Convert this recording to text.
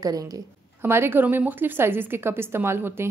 करेंगे। हमारे घरों में मुख्तलिफ साइज़ के कप इस्तेमाल होते हैं।